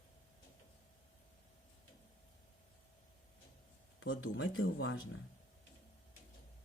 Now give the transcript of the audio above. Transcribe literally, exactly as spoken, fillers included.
Подумайте уважно.